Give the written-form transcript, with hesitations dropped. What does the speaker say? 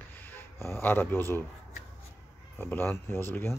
Arab yozuvi bilan yozilgan.